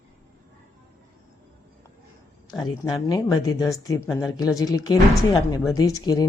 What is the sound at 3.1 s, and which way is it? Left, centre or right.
Speech, centre.